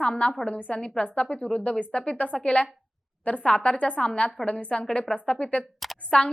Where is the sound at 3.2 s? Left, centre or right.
Left.